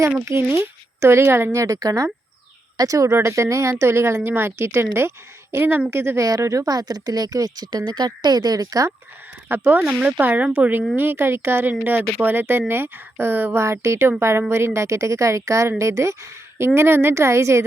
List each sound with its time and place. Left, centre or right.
0.5 s speech: right
1.5 s a woman's voice: right
3.2 s speech: right
6.2 s speech: right
9.5 s speech: right
10.2 s speech: right
11.7 s speech: right
13.6 s a woman's voice: right
16.6 s speech: right